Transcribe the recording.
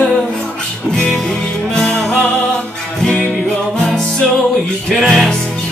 Give you my heart, give you all my soul. You can ask.